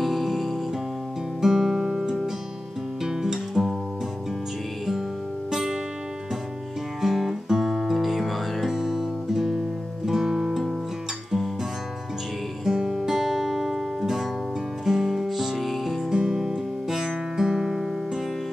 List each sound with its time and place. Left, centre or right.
0.0 s music: centre
5.5 s music: centre
7.0 s music: centre
12.6 s music: centre
16.1 s music: centre